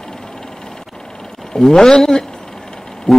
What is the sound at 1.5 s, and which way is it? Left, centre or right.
Speech, centre.